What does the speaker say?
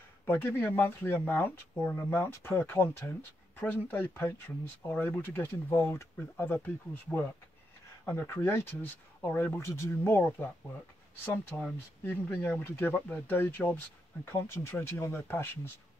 By giving a monthly amount or an amount per content, present-day patrons are able to get involved with other people's work, and the creators are able to do more of that work, sometimes even being able to give up their day jobs and concentrating on their passions.